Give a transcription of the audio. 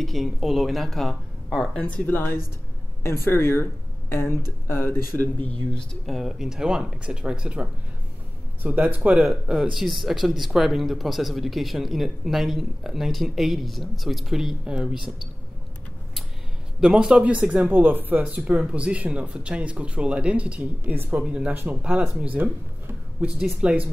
Speaking, Olo and Hakka are uncivilized, inferior, and they shouldn't be used in Taiwan, etc., etc. So that's quite a... she's actually describing the process of education in the 1980s, so it's pretty recent. The most obvious example of superimposition of a Chinese cultural identity is probably the National Palace Museum, which displays